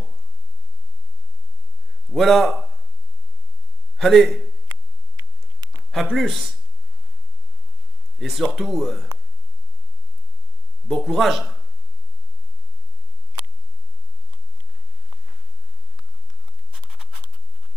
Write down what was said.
Voilà. Allez, à plus. Et surtout, bon courage.